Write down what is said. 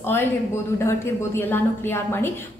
Oil ಇರ್ಬೋದು, dirt ಇರ್ಬೋದು, ಎಲ್ಲಾನು ಕ್ಲಿಯರ್ ಮಾಡಿ.